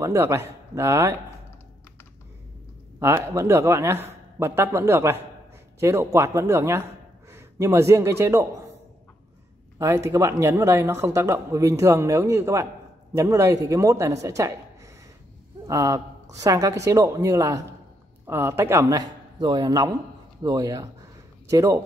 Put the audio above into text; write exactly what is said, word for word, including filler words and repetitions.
Vẫn được này. Đấy. Đấy, vẫn được các bạn nhé. Bật tắt vẫn được này. Chế độ quạt vẫn được nhá. Nhưng mà riêng cái chế độ đấy thì các bạn nhấn vào đây nó không tác động. Vì bình thường nếu như các bạn nhấn vào đây thì cái mode này nó sẽ chạy à, sang các cái chế độ như là à, tách ẩm này, rồi nóng, rồi à, chế độ.